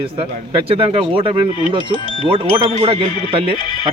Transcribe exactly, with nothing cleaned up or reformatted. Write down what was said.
చేస్తా. ఖచ్చితంగా ఓటమి ఉండొచ్చు, ఓటమి కూడా గెలుపుకు తల్లే.